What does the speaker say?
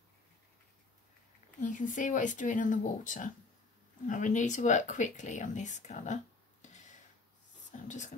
And you can see what it's doing on the water. Now we need to work quickly on this colour. So I'm just going